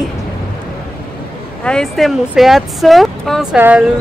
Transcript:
A este museazo. Vamos al